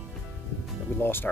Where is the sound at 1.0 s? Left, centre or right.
Left.